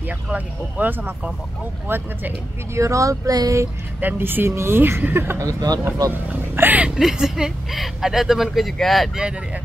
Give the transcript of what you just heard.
Aku lagi kumpul sama kelompokku buat ngerjain video role play dan di sini Bagus banget ngevlog. Di sini ada temanku juga, dia dari.